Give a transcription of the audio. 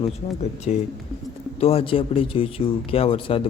સ્વાગત છે. તો આજે આપણે જોઈશું કે આ વરસાદ.